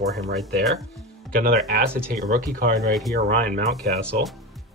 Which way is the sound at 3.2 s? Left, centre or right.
Right.